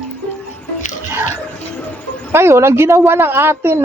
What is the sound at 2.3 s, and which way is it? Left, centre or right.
Speech, right.